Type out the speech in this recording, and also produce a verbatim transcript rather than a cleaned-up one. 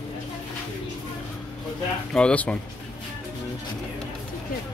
What's that? Oh, this one.